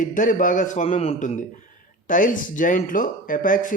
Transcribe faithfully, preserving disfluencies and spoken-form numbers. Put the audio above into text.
ఇద్దరి భాగస్వామ్యం ఉంటుంది. Tiles జాయింట్లో epoxy.